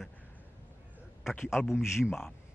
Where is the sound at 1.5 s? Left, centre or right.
Centre.